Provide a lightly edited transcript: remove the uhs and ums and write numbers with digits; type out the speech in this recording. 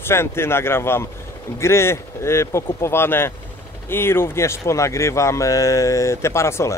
Sprzęty, nagram Wam gry pokupowane i również ponagrywam te parasole.